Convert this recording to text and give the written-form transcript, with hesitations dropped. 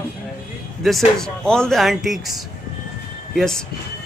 This is all the antiques. Yes.